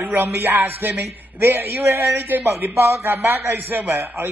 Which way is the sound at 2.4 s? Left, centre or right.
Right.